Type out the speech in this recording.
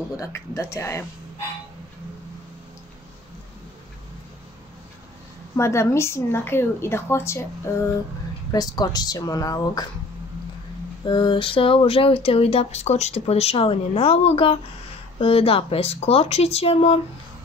Dugo da traje. Mada mislim na kraju i da hoće, preskočit ćemo nalog. Što je ovo, želite li da preskočite podešavanje naloga? Da, preskočit ćemo.